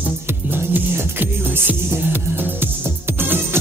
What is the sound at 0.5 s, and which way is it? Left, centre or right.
Music, right.